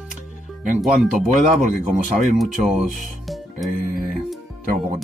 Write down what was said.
En cuanto pueda, porque como sabéis muchos, tengo poco.